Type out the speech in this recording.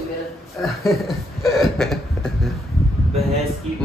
भैंस की।